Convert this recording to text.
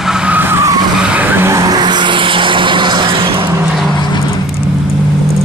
(no speech)